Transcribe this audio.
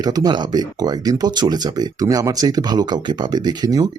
এটা তোমার আবেগ, কয়েকদিন পর চলে যাবে। তুমি আমার চাইতে ভালো কাউকে পাবে, দেখে নিও।